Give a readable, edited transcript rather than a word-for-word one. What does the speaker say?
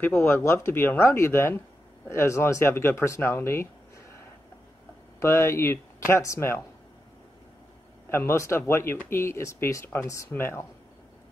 People would love to be around you then, as long as you have a good personality. But you can't smell. And most of what you eat is based on smell.